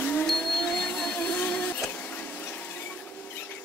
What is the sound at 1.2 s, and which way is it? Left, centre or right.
Printer, centre.